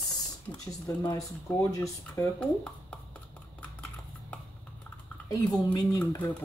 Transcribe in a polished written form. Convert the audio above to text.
Which is the most gorgeous purple. Evil Minion purple.